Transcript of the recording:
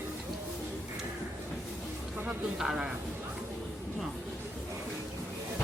เขาชอบกินกับอะไรอ่ะ